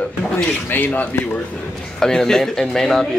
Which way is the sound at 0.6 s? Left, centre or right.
Left.